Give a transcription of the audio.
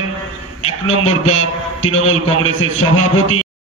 1 নম্বর block Trinamool কংগ্রেসের সভাপতি।